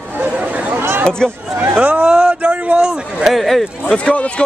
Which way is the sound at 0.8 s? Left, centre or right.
Right.